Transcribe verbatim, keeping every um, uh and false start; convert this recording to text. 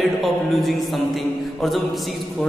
Of losing something, और जब हम किसी।